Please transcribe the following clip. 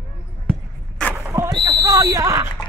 Porca troia!